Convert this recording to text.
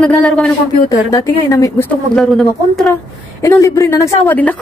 Naglalaro kami ng computer. Dati nga, gusto ko maglaro ng mga kontra. Eh, nung libre na, nagsawa din ako.